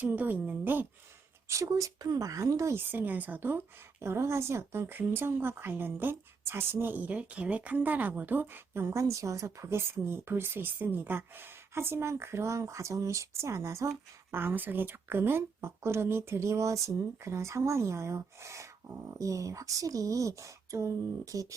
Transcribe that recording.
도 있는데 쉬고 싶은 마음도 있으면서도 여러 가지 어떤 금전과 관련된 자신의 일을 계획한다라고도 연관지어서 볼 수 있습니다. 하지만 그러한 과정이 쉽지 않아서 마음속에 조금은 먹구름이 드리워진 그런 상황이에요. 예, 확실히 좀 이렇게.